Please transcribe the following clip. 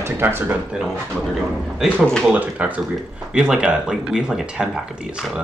Tic Tacs are good. They know what they're doing. I think Coca-Cola Tic Tacs are weird. We have like a 10 pack of these, so.